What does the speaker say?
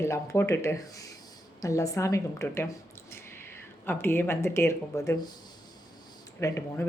எல்லாம் போட்டுட்டு நல்லா சாமி கும்பிட்டுட்டு அப்படியே வந்துகிட்டே இருக்கும்போது 2-3.